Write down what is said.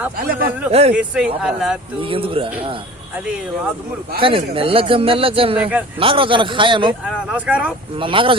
నీకెందుకురా? అది దుమ్ములు. కానీ మెల్లగా మెల్లగా నాగరాజు అన్నకు హాయ్ అను. నమస్కారం. నాగరాజు.